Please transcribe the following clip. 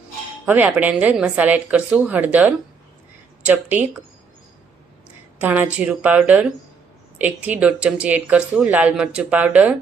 હવે આપણે અંદર મસાલા એડ કરશું. હળદર ચપટીક, ધાણા જીરું પાવડર 1થી 1.5 ચમચી એડ કરશું, લાલ મરચું પાવડર.